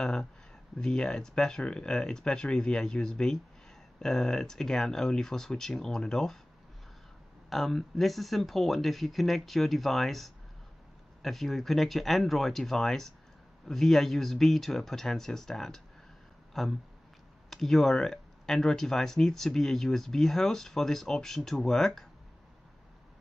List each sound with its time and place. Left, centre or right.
0.0 s speech: centre
7.4 s speech: centre